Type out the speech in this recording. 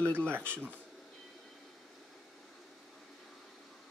Little action.